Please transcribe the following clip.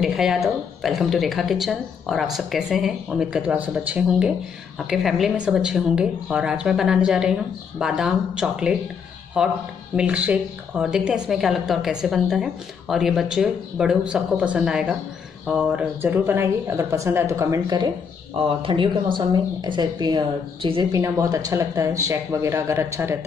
Rekha Yadav, welcome to Rekha kitchen. और आप सब कैसे हैं? उम्मीद करती हूँ आप सब अच्छे होंगे, आपके फैमिली में सब अच्छे होंगे। और आज मैं बनाने जा रही हूँ बादाम chocolate hot milk shake. और देखते हैं इसमें क्या लगता है और कैसे बनता है। और ये बच्चे बड़ों सबको पसंद आएगा और ज़रूर बनाइए। अगर पसंद आए तो कमेंट करें। और ठंडियों के मौसम में ऐसे चीज़ें पीना बहुत अच्छा लगता है, शेक वगैरह अगर अच्छा रहता है।